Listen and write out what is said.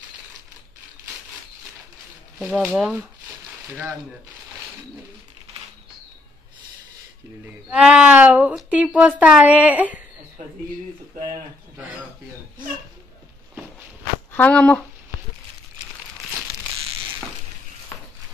ꯐꯖꯕ꯭ꯔꯥ? Wow, T post ꯇꯥꯔꯦ꯫ ꯍꯥꯡꯉꯝꯃꯣ꯫